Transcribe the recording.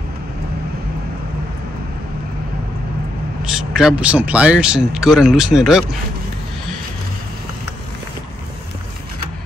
Just grab some pliers and go ahead and loosen it up.